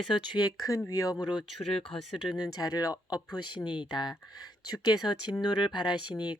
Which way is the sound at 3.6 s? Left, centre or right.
Left.